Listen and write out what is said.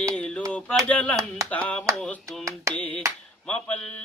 ప్రజలంతా మోస్తుంటే మా పల్లె.